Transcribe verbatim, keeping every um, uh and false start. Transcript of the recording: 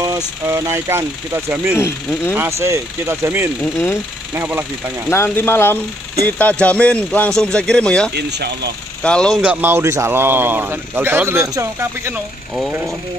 Terus eh, naikan kita jamin, Mm-mm. A C kita jamin. Mm-mm. Nah, apa lagi tanya? Nanti malam kita jamin langsung bisa kirim, Bang, ya. Insya Allah. Kalau nggak mau di salon. Kalau salon aja K P N no. Oh.